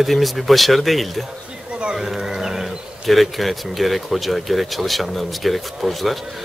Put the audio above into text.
Beklediğimiz bir başarı değildi. Gerek yönetim, gerek hoca, gerek çalışanlarımız, gerek futbolcular.